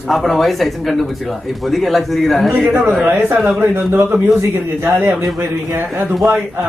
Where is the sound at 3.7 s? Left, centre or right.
Right.